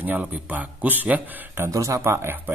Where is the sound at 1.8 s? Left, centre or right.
Right.